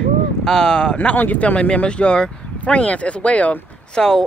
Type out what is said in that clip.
Not only your family members, your friends as well. So.